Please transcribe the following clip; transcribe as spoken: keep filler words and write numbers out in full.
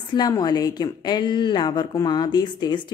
അസ്സലാമു അലൈക്കും. എല്ലാവർക്കും ആദീസ് ടേസ്റ്റ്.